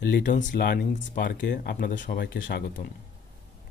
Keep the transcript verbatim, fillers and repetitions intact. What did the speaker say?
লিটনস learning স্পার্কে আপনাদের সবাইকে স্বাগতম।